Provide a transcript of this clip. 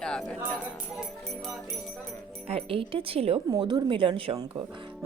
আর এইটা ছিল মধুর মিলন সংঘ।